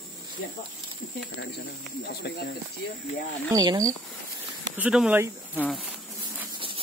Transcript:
Ada di sana suspeknya. Ini kan sudah mulai.